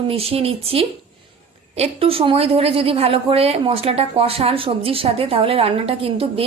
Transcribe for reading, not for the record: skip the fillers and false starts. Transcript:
মিশিয়ে নিচ্ছি। একটু সময় ধরে যদি ভালো করে মশলাটা কষান সবজির সাথে, তাহলে রান্নাটা কিন্তু বেশ।